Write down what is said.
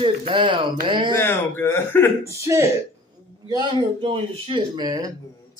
Shit down, man. Down, cuz. Shit. You out here doing your shit, man.